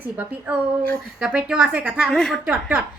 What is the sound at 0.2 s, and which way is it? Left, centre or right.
A woman's voice, centre.